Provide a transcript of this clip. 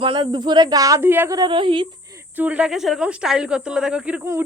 মানে দুপুরে গা ধুইয়া করে রোহিত চুলটাকে সেরকম স্টাইল করতে দেখো কিরকম।